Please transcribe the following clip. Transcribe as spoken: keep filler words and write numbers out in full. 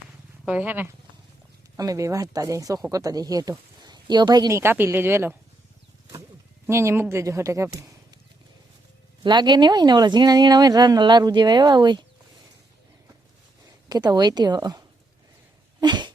હવે હે ને અમે બે વાટતા જાય, સોખો કરતા જાય હેઠો. એ અભાગણી કાપી લેજો, એલો ન્યા ન્યા મૂકી દેજો હટે કાપી. લાગે નહીં હોય ને, ઓલા ઝીણા ઝીણા હોય ને, રાના લારું જેવા એવા હોય કેતા હોય તે.